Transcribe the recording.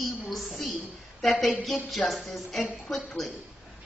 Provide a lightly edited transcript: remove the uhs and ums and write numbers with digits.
Will see that they get justice and quickly.